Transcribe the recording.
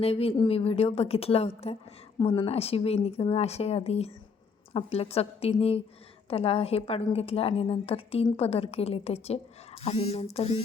नवीन मी video बघितला होता, म्हणून अशी वेणी करून असे आधी आपल्या चकतीने त्याला हे पाडून घेतलं आणि नंतर 3 पदर केले त्याचे. आणि नंतर मी.